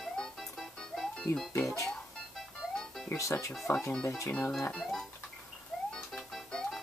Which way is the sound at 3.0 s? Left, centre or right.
Left.